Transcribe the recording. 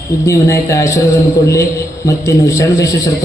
ವಿಘ್ನ ವಿನಾಯಕ ಆಶೀರ್ವಾದವನ್ನು ಕೊಡಲಿ. ಮತ್ತಿನ್ನು ಶರಣಬಸವೇಶ್ವರ.